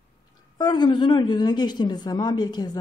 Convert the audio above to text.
Örgümüzün ön yüzüne geçtiğimiz zaman bir kez daha.